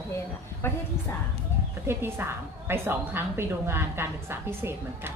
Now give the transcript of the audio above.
เทศละประเทศที่สาม ประเทศที่ 3 ไปสองครั้งไปดูงานการศึกษาพิเศษเหมือนกัน